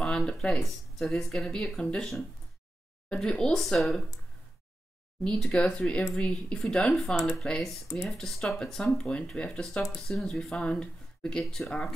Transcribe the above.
Find a place. So there's going to be a condition. But we also need to go through every, if we don't find a place, we have to stop at some point. We have to stop as soon as we get to our